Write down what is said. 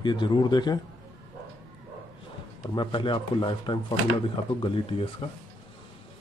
ये ज़रूर देखें। और मैं पहले आपको life time formula दिखाता हूँ गली टीएस का।